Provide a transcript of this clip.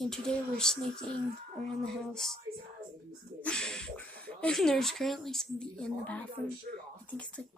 And today we're sneaking around the house. And there's currently somebody in the bathroom. I think it's like